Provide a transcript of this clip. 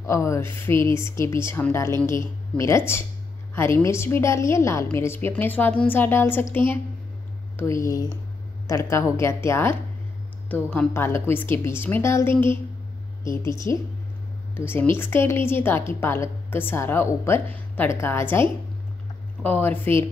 और फिर इसके बीच हम डालेंगे मिर्च, हरी मिर्च भी डाली है, लाल मिर्च भी अपने स्वाद अनुसार डाल सकते हैं। तो ये तड़का हो गया तैयार। तो हम पालक को इसके बीच में डाल देंगे। ये देखिए, तो उसे मिक्स कर लीजिए ताकि पालक का सारा ऊपर तड़का आ जाए। और फिर